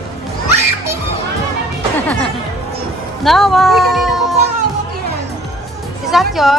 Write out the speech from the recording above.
Noah! Is that yours?